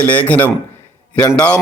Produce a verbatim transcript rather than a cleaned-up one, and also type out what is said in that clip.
ലേഖനം രണ്ടാം.